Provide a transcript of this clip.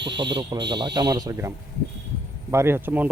সদর উপজেলা, কামারচর গ্রাম। বাড়ি হচ্ছে।